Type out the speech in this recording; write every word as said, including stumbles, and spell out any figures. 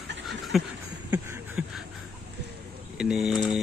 Ini.